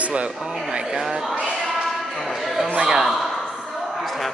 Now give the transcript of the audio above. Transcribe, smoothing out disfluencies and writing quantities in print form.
Slow. Oh my god. Oh my god.